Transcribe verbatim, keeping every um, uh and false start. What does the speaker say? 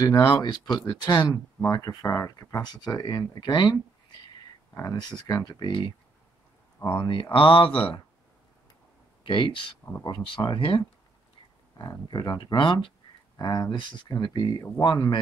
Do now is put the ten microfarad capacitor in again, and this is going to be on the other gate on the bottom side here, and go down to ground, and this is going to be one.